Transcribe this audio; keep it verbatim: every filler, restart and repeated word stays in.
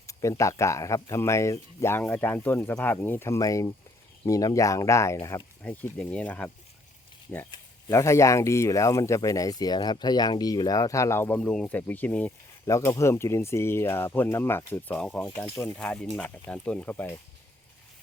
เป็นตรรกะนะครับทำไมยางอาจารย์ต้นสภาพอย่างนี้ทำไม มีน้ำยางได้นะครับ ให้คิดอย่างนี้นะครับ เนี่ยแล้วถ้ายางดีอยู่แล้วมันจะไปไหนเสียนะครับ ถ้ายางดีอยู่แล้ว ถ้าเราบำรุงใส่ปุ๋ยเคมี แล้วก็เพิ่มจุลินทรีย์อ่าพ่นน้ำหมักสูตรสองของอาจารย์ต้นทาดินหมักอาจารย์ต้นเข้าไป